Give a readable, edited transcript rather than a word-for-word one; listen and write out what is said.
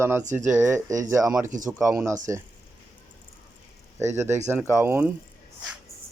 জানাচ্ছি যে এই যে আমার কিছু কাউন আছে, এই যে দেখছেন কাউন।